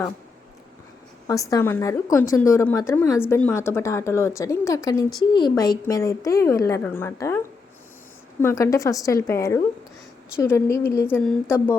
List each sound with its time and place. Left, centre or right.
1.3 s a woman's voice: centre